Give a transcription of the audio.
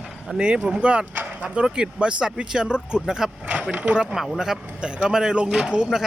อันนี้ผมก็ทำธุรกิจบริษัทวิเชียรรถขุดนะครับ เป็นผู้รับเหมานะครับ แต่ก็ไม่ได้ลง YouTube นะครับ